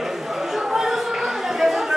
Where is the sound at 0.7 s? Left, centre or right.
Centre.